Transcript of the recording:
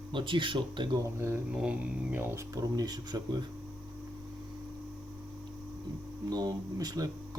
No cichszy od tego, ale no, miało sporo mniejszy przepływ. No myślę,